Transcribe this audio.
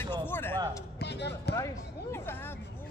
Before that. But I scored. You can have.